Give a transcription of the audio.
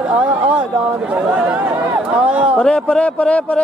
آیا، آ ݙاند۔ آیا۔ پرے، پرے، پرے، پرے۔